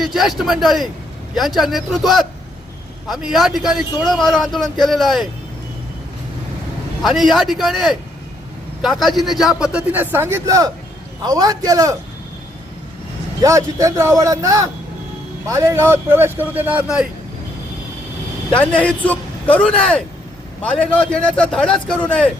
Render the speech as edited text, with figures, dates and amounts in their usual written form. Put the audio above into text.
ज्येष्ठ मंडळी यांच्या नेतृत्वात आम्ही या ठिकाणी जोडो मारो आंदोलन केलेलं आहे. आणि या ठिकाणी काकाजींनी ज्या पद्धतीने सांगितलं, आवाहन केलं, या जितेंद्र आव्हाडांना मालेगावात प्रवेश करू देणार नाही. त्यांनी ही चूक करू नये, मालेगावात येण्याचा धाडस करू नये.